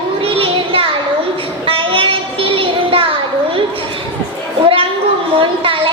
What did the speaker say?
ஊரில் இருந்தாலும் பயணத்தில் இருந்தாலும் உறங்கும் முன் தலை.